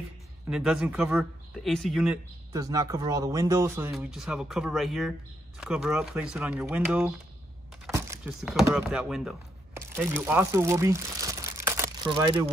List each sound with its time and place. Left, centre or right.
0.5 s speech: centre
9.8 s crumpling: centre